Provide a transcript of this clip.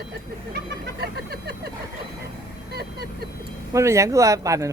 มันเป็นหยังคือว่าปานนั้น